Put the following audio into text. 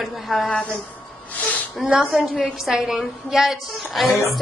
How it happened. Nothing too exciting. Yet, I'm